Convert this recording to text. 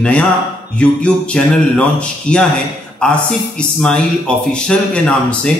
नया YouTube channel launch किया है आसिफ इस्माइल ऑफिशियल के नाम से।